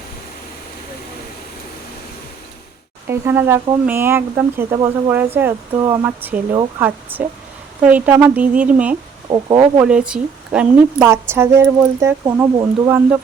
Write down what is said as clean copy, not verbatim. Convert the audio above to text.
এখানে দেখো মেয়ে একদম খেতে বসে পড়েছে, তো আমার ছেলেও খাচ্ছে। তো এটা আমার দিদির মেয়ে, ওকেও বলেছি। এমনি বাচ্চাদের বলতে কোনো বন্ধুবান্ধব।